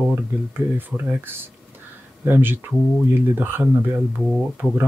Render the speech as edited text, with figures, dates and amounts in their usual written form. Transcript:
Korg ال PA4X ال MG2 يلي دخلنا بقلبه program.